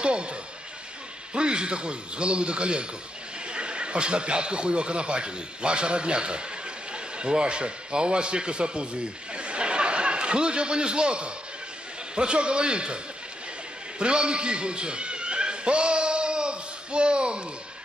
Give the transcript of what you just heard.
Том-то? Рыжий такой, с головы до коленков. Аж на пятках у его конопатины. Ваша родня-то. Ваша. А у вас все косопузые. Куда тебя понесло-то? Про что говорим-то? При вам Никифоровича. О, вспомнил.